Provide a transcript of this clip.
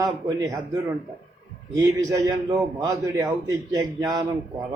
కొన్ని హద్దులుంటాయి. ఈ విషయంలో భాసుడి ఔచిత్య జ్ఞానం.